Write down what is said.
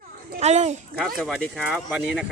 เอาเลย ครับสวัสดีครับวันนี้นะ